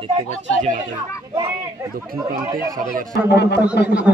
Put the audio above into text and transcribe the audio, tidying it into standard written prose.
দেখতে পাচ্ছি যে মাঠের দক্ষিণ প্রান্তে সাদা জার্সি।